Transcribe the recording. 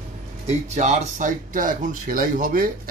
এই চার সাইডটা এখন সেলাই হবে।